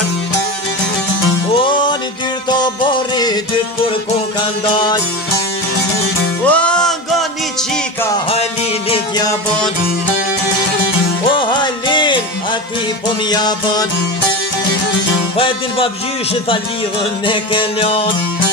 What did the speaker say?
O, një dyrë të borri, dytë kur ko ka ndaj. O, nga një qika Halilit ja bon. O Halil, ati po m'ja bon. Po e din babgjyshin tha lidhën e kelon.